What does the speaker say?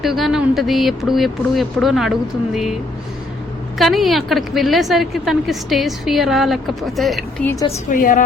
యాక్టివ్గానే ఉంటుంది, ఎప్పుడు ఎప్పుడు ఎప్పుడు అని అడుగుతుంది. కానీ అక్కడికి వెళ్ళేసరికి తనకి స్టేజ్ ఫియరా లేకపోతే టీచర్స్ ఫియరా?